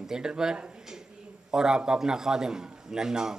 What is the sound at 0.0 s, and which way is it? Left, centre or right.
Speech, centre.